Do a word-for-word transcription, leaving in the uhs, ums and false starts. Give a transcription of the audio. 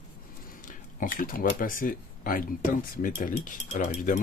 Ensuite, on va passer à une teinte métallique. Alors évidemment,